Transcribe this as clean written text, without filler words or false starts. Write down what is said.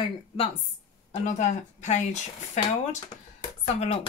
That's another page filled. Let's have a look.